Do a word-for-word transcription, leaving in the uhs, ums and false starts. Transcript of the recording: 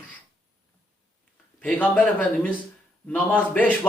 Peygamber Efendimiz namaz beş